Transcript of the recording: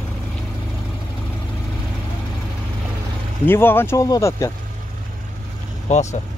Нива канча болуп атат экен? Баасы?